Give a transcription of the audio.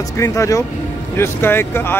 Screen था जो जिसका एक।